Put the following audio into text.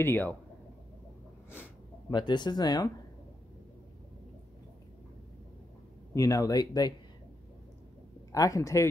Video. But this is them. You know, they I can tell